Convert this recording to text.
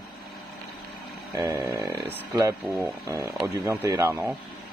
sklepu o 9 rano.